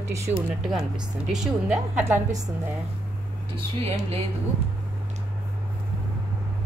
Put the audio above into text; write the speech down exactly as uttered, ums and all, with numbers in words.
Tissue ఉన్నట్టుగా అనిపిస్తుంది. Tissue ఉందా అట్లా అనిపిస్తుందా? టిష్యూ ఏం లేదు.